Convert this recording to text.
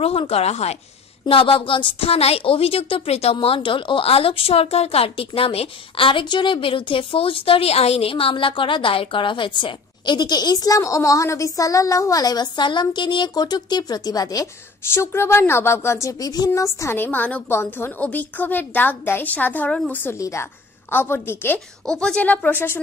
গ্রহণ করা হয়। নবাবগঞ্জ থানায় অভিযুক্ত প্রীতম মণ্ডল ও আলোক সরকার কার্তিক নামে আরেকজনের বিরুদ্ধে ফৌজদারি আইনে মামলা দায়ের করা হয়েছে। এদিকে ইসলাম ও মহানবী সাল্লাল্লাহু আলাইহি ওয়াসাল্লামকে নিয়ে কটূক্তির প্রতিবাদে শুক্রবার নবাবগঞ্জের বিভিন্ন স্থানে মানববন্ধন ও বিক্ষোভের ডাক দেয় সাধারণ মুসল্লিরা। অপরদিকে উপজেলা প্রশাসন।